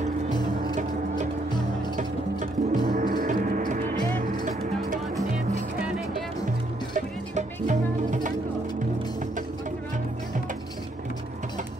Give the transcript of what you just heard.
Is that it? That was all the dancing you had in you? We didn't even make it around the circle. What's around the circle?